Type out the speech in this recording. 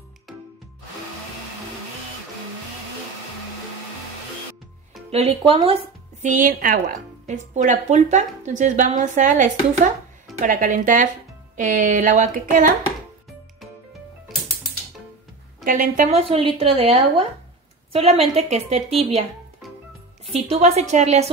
Lo licuamos sin agua, es pura pulpa. Entonces vamos a la estufa para calentar el agua que queda. Calentamos un litro de agua, solamente que esté tibia. Si tú vas a echarle azúcar,